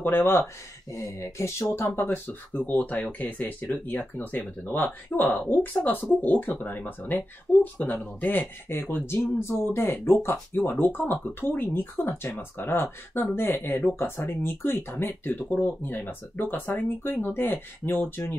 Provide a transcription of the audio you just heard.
これは、血漿タンパク質複合体を形成している医薬品の成分というのは、要は大きさがすごく大きくなりますよね。大きくなるので、この腎臓でろ過、要はろ過膜通りにくくなっちゃいますから、なので、ろ過されにくいためというところになります。ろ過されにくいので、尿中に